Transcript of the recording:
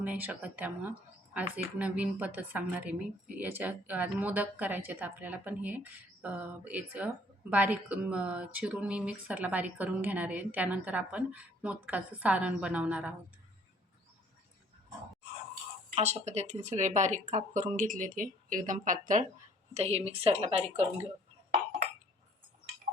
नाही शकत, त्यामुळं आज एक नवीन पद्धत सांगणार आहे मी. याच्यात आज मोदक करायचे आहेत आपल्याला, पण हे याचं बारीक चिरून मी मिक्सरला बारीक करून घेणार आहे. त्यानंतर आपण मोदकाचं सारण बनवणार आहोत. अशा पद्धतीने सगळे बारीक काप करून घेतले ते एकदम पातळ. आता हे मिक्सरला बारीक करून घेऊ.